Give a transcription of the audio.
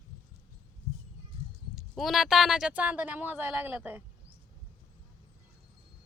उन्हा तानाच्या चांदण्या मोजायला लागल्या तर.